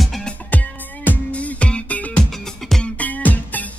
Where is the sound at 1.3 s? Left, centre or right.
Left.